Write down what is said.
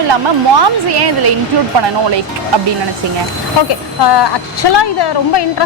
இல்லாமல் மாம்ஸ் ஏன் இதில் இன்க்ளூட் பண்ணணும் லைக் அப்படின்னு நினச்சிங்க? ஓகே, ஆக்சுவலாக இதை ரொம்ப.